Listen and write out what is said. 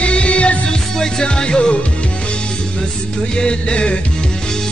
ኢየሱስ ጎይታዮ ዝመስሎ የለ።